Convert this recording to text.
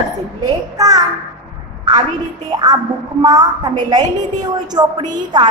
એટલે કાન. આવી રીતે આ બુકમાં તમે લઈ લીધી હોય ચોપડી તો.